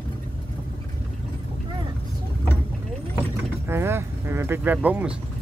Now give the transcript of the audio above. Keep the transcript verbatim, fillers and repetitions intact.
I know, with the big red bums.